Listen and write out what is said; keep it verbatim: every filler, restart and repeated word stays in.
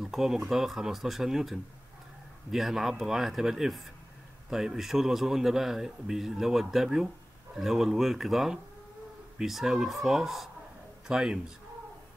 القوة مقدارها خمستاشر نيوتن، دي هنعبر عنها تبقى ال F. طيب الشغل المبذول قلنا بقى اللي هو ال W اللي هو ال work done بيساوي ال force times.